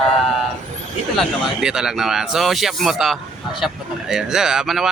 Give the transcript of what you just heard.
Dito lang naman. Dito lang naman. So, shop mo to. Shop ko talaga. Ayan. So, manawa.